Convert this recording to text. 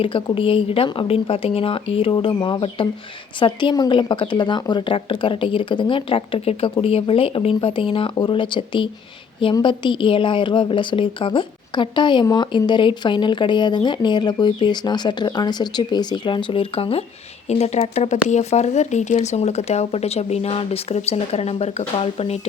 இருக்கக்கூடிய இடம் அப்படின்னு பார்த்தீங்கன்னா ஈரோடு மாவட்டம் சத்தியமங்கலம் பக்கத்தில் தான் ஒரு டிராக்டர் கரெக்டாக இருக்குதுங்க. டிராக்டர் கேட்கக்கூடிய விலை அப்படின்னு பார்த்தீங்கன்னா 1,87,000 ரூபா விலை சொல்லியிருக்காங்க. கட்டாயமாக இந்த ரேட் ஃபைனல் கிடையாதுங்க. நேரில் போய் பேசினா சற்று அனுசரித்து பேசிக்கலாம்னு சொல்லியிருக்காங்க. இந்த டிராக்டரை பற்றிய ஃபர்தர் டீட்டெயில்ஸ் உங்களுக்கு தேவைப்பட்டுச்சு அப்படின்னா டிஸ்கிரிப்ஷனில் இருக்கிற நம்பருக்கு கால் பண்ணிவிட்டு.